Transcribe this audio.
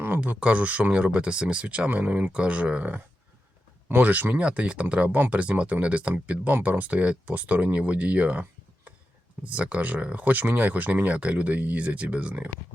Ну, бо кажу, що мені робити з цими свічами. Ну, він каже: можеш міняти їх, там треба бампер знімати, вони десь там під бампером стоять по стороні водія. Це каже, хоч міняй, хоч не міняй, каже, люди їздять і без них.